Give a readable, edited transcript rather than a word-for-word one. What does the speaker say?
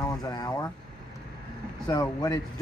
Gallons an hour. So what it's